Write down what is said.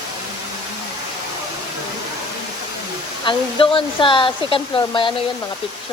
Ang doon sa second floor, may ano yun, mga picture.